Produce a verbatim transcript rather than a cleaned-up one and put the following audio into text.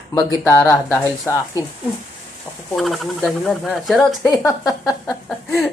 Maggitara dahil sa akin. Uh, ako po ang naging dahilan ha. Shoutout sa iyo.